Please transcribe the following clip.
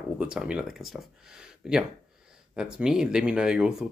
All the time, you know, that kind of stuff. But yeah, that's me. Let me know your thoughts.